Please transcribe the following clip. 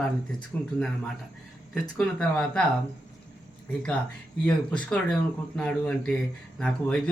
తెచ్చుకుంటుందన్నమాట. తెచ్చుకున్న తర్వాత ఇక ఈ పుష్కరుడు ఏమనుకుంటున్నాడు అంటే, నాకు వైద్య.